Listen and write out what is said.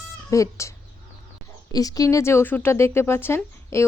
ভেট। স্ক্রিনে যে ওষুধটা দেখতে পাচ্ছেন, এই